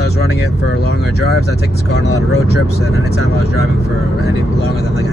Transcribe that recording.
I was running it for longer drives. I take this car on a lot of road trips, and anytime I was driving for any longer than like